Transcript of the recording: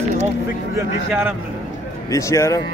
6 kilo 5,5 million. 5,5.